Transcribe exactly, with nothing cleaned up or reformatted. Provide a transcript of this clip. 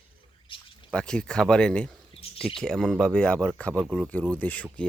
পাখির খাবার এনে ঠিক এমনভাবে আবার খাবারগুলোকে রোদে শুকিয়ে।